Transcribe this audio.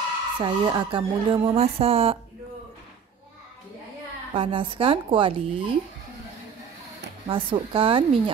Saya akan mula memasak. Panaskan kuali. Masukkan minyak.